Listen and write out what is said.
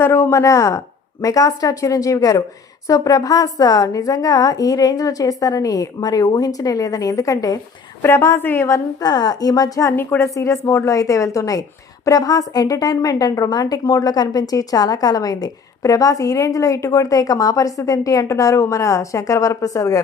మన మెగాస్టార్ చిరంజీవి గారు. సో ప్రభాస్ నిజంగా ఈ రేంజ్లో చేస్తారని మరి ఊహించనే లేదని. ఎందుకంటే ప్రభాస్ ఇవంతా ఈ మధ్య అన్నీ కూడా సీరియస్ మోడ్లో అయితే వెళ్తున్నాయి. ప్రభాస్ entertainment and romantic మోడ్లో కనిపించి చాలా కాలమైంది. ప్రభాస్ ఈ రేంజ్లో హిట్ కొడితే ఇక మా పరిస్థితి ఏంటి అంటున్నారు మన శంకర్ వరప్రసాద్ గారు.